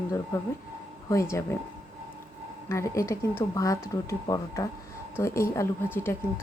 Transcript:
সুন্দরভাবে হয়ে যাবে। আর এটা কিন্তু ভাত, রুটি, পরোটা, তো এই আলু ভাজিটা কিন্তু।